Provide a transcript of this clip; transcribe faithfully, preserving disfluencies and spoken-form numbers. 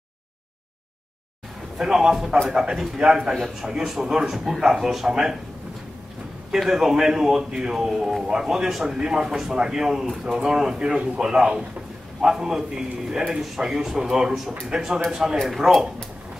Θέλω να μάθω τα δεκαπέντε χιλιάρικα για τους Αγίους Θεοδόρους που τα δώσαμε και δεδομένου ότι ο αρμόδιος αντιδήμαρχος των Αγίων Θεοδόρων, ο κύριος Νικολάου, μάθαμε ότι έλεγε στους Αγίους Θεοδόρους ότι δεν ξοδέψανε ευρώ.